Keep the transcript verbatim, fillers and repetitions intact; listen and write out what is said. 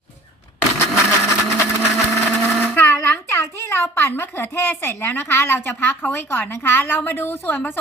ค่ะหลังจากที่เราปั่นมะเขือเทศเสร็จแล้วนะคะ เราจะพักเขาไว้ก่อนนะคะ เรามาดูส่วนผสม